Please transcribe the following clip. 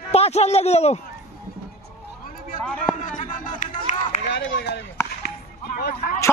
5 run लग गलो।